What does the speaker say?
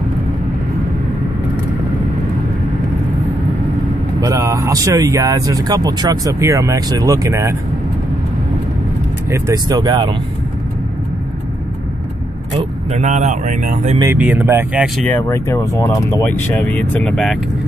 But I'll show you guys. There's a couple trucks up here I'm actually looking at, if they still got them. Oh, they're not out right now. They may be in the back. Actually, yeah, right there was one of them, the white Chevy. It's in the back.